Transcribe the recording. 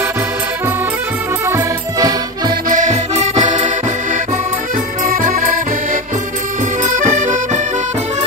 (no speech)